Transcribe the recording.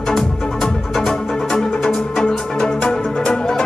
(no speech)